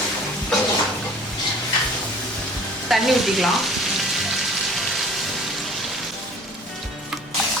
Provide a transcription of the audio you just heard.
தண்ணி ஊற்றிக்கலாம்.